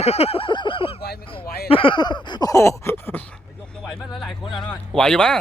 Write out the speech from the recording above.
ไวไม่ก็ไว โอ้โห ยกจะไหวไหมหลายๆคนเอาหน่อย ไหวอยู่บ้าง